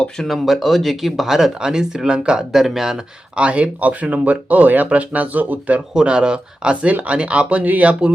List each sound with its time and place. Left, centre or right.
0.3 s speech: centre
2.5 s speech: centre
3.3 s speech: right
5.9 s speech: centre